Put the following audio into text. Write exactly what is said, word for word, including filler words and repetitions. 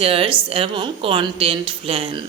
এবং content plan.